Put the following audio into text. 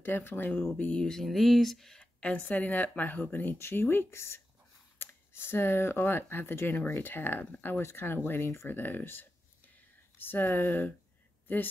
Definitely we will be using these and setting up my Hobonichi Weeks. So, oh, I have the January tab. I was kind of waiting for those. So, this